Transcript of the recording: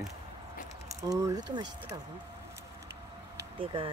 이것도 맛있더라고. 내가.